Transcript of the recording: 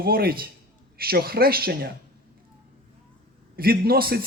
Говорить, що хрещення відноситься.